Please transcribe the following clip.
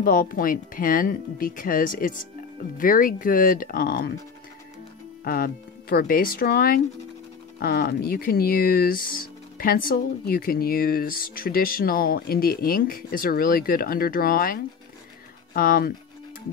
Ballpoint pen because it's very good for base drawing. You can use pencil, you can use traditional India ink is a really good underdrawing.